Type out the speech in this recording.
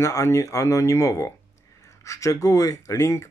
Anonimowo. Szczegóły, link.